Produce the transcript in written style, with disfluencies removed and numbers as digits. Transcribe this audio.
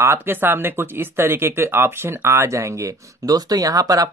आपके सामने कुछ इस तरीके के ऑप्शन आ जाएंगे। दोस्तों यहाँ पर आप।